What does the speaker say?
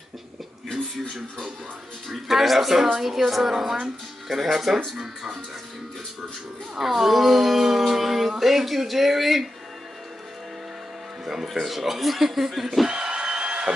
New Fusion Pro Glide. Can I have some? He feels a little warm. Can I have some? Maximum contact and gets virtually. Oh. Thank you, Jerry. I'm gonna finish it off.